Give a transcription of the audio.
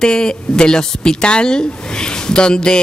Del hospital donde